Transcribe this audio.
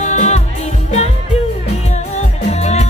Indah dunia.